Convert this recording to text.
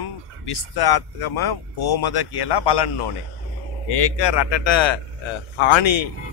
විස්තරාත්මකම කොහොමද කියලා බලන්න ඕනේ. ඒක රටට හානි.